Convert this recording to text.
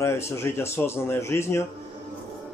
Стараюсь жить осознанной жизнью.